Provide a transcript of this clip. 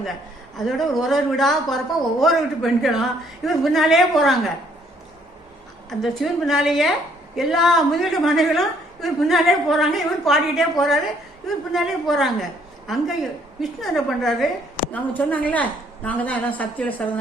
அதோட ஒரு ஒரு வீடாக போகிறப்ப ஒவ்வொரு வீட்டு பெண்களும் இவர் பின்னாலே போகிறாங்க. அந்த சிவன் பின்னாலேயே எல்லா முனிவருடைய மனைவிகளும் இவர் பின்னாலே போகிறாங்க. இவர் பாடிக்கிட்டே போகிறாரு, இவர் பின்னாலே போகிறாங்க. அங்கே விஷ்ணு என்ன பண்ணுறாரு, அவங்க சொன்னாங்களே, நாங்கள் தான் எல்லாம் சக்தியில் சிறந்த.